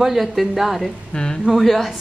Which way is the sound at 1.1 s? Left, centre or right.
Centre.